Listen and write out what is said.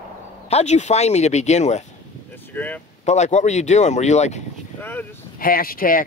How'd you find me to begin with? Instagram. But like, what were you doing? Were you like, just hashtag?